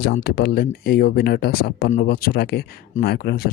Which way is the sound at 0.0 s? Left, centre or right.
Left.